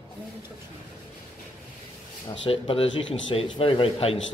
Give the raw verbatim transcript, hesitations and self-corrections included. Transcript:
That's it. But as you can see, it's very, very painstaking.